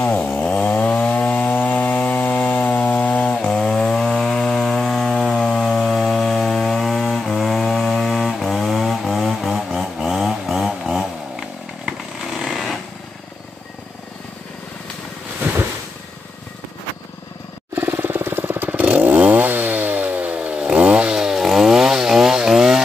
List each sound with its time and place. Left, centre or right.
0.7 s chainsaw: left; by 12.8 s centre
17.7 s motorcycle: right; by 22.8 s centre